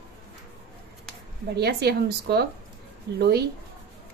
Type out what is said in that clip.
बढ़िया से हम इसको लोई।